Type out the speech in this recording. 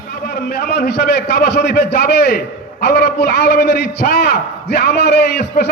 কাবার মেহমান হিসাবে কাবা শরীফে যাবে। আল্লাহ রাব্বুল আলামিনের ইচ্ছা যে আমার এই স্পেশাল।